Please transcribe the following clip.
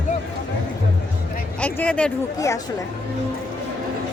এক জায়গায় দিয়ে ঢুকি আসলে।